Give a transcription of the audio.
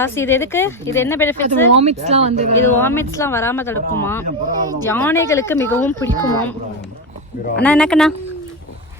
இது எதுக்கு? இது என்ன பெனிஃபிட்ஸ்? வாமிட்ஸ்லாம் வந்து. இது வாமிட்ஸ்லாம் வராம தடுக்குமா. யானைகளுக்கு மிகவும் பிடிக்குமாம். அண்ணா, என்னக்கண்ணா?